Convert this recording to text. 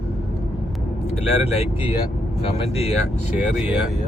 എല്ലാവരും ലൈക്ക് ചെയ്യുക, കമന്റ് ചെയ്യുക, ഷെയർ ചെയ്യുക.